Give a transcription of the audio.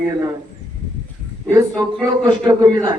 येणं, हे सगळं कष्ट कमी झाले.